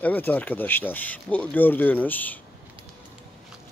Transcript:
Evet arkadaşlar, bu gördüğünüz